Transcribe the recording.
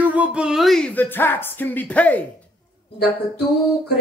Will believe the tax can be paid, Dacă tu